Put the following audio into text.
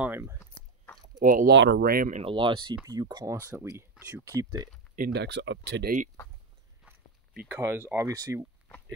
Well, a lot of RAM and a lot of CPU constantly to keep the index up to date, because obviously